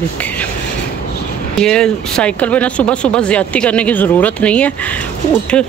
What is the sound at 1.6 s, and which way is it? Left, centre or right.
Speech, centre.